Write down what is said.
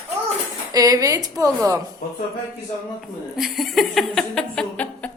Evet balım. Batu herkese anlatma. O bizim özelimiz oğlum.